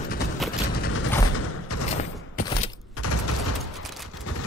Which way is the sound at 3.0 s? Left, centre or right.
Left.